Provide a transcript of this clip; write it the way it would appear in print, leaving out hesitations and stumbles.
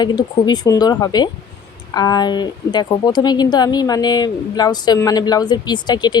কিন্তু খুবই সুন্দর হবে। আর দেখো, প্রথমে কিন্তু আমি মানে ব্লাউজের পিসটা কেটে।